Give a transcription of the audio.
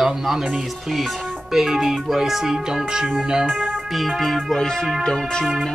On their knees, please. Baby Royce, don't you know? BB Royce, don't you know?